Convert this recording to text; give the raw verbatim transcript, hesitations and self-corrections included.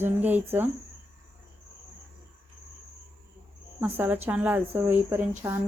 घ्यायचं. मसाला छान लालसर होईपर्यंत छान.